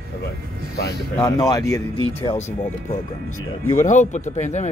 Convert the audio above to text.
I have no idea the details of all the programs. But you would hope with the pandemic.